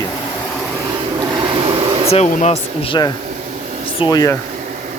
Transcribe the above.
Це у нас уже соя.